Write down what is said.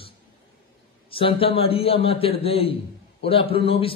Sancta Maria, Mater Dei, ora pro nobis.